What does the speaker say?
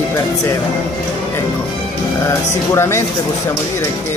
Persevera. Ecco, sicuramente possiamo dire che